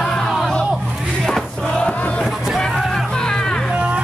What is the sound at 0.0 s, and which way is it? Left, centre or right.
Crowd, centre.